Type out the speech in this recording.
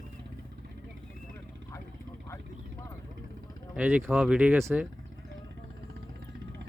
এই যে খাওয়া বেরিয়ে গেছে।